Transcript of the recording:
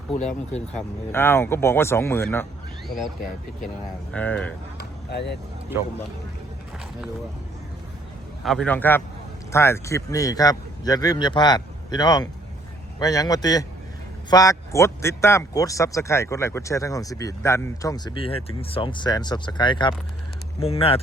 พูดแล้วมันคืนคำไม่เป็นไร อ้าวก็บอกว่า20,000เนาะ ก็แล้วแต่พิจารณา เออ อะไรที่ผมบอกไม่รู้อะ เอาพี่น้องครับท้ายคลิปนี้ครับ อย่าลืมอย่าพลาด พี่น้อง ไว้หยังมาตีฝากกดติดตามกด subscribe กดไลค์กดแชร์ทั้งของซีบีดันช่องซีบีให้ถึง 200,000 subscribe ครับ มุ่งหน้า